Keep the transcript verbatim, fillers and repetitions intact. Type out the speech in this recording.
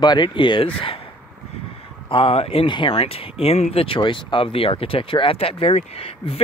But it is uh, inherent in the choice of the architecture at that very, very